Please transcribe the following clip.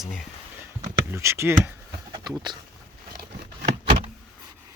Лючки тут.